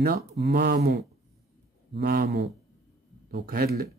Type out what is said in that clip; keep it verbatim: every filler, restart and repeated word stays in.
Maman, maman. Donc هاد.